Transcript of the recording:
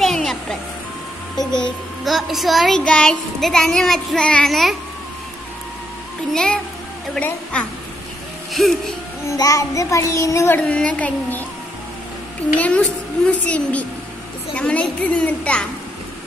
തേങ്ങപ്പൻ. Sorry guys, ഇത് തന്നെ മറ്റതാണ്. പിന്നെ ഇവിടെ എന്താ ഇത് പള്ളിയിൽ നിന്ന് കൊടുക്കുന്ന കഞ്ഞി. പിന്നെ മുസിമ്പി നമ്മൾ തിന്നിട്ടാ.